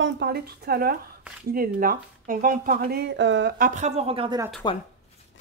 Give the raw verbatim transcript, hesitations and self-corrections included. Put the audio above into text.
On va en parler tout à l'heure. Il est là. On va en parler euh, après avoir regardé la toile.